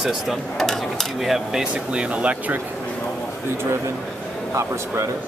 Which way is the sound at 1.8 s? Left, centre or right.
Centre.